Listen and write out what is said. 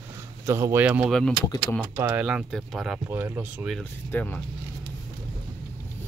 Entonces voy a moverme un poquito más para adelante para poderlo subir el sistema.